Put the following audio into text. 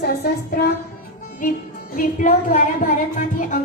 સશસ્ત્ર વિપ્લવ દ્વારા ભારતમાંથી.